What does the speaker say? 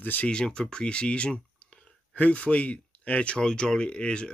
The season for pre-season. Hopefully, Charlie Jolley is